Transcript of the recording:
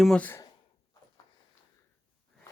Клімат.